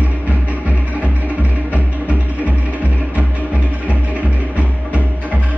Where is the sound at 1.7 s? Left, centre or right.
Right.